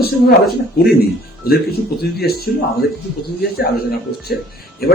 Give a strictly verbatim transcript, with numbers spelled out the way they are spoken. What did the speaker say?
সেভাবে আলোচনা করিনি। ওদের কিছু প্রতিনিধি এসেছিল, আমাদের কিছু প্রতিনিধি এসেছে, আলোচনা করছে। এবার।